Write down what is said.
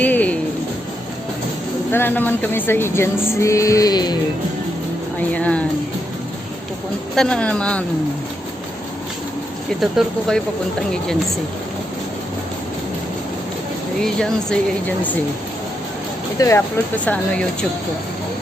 Punta na naman kami sa agency. Ayan. Pupunta na naman. Itutur ko kayo papuntang agency. Agency, agency. Ito i-upload ko sa ano, YouTube ko.